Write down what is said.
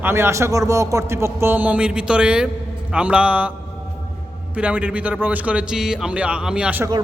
আমি আশা করব কর্তৃপক্ষ মমির ভিতরে, আমরা পিরামিডের ভিতরে প্রবেশ করেছি। আমি আশা করব।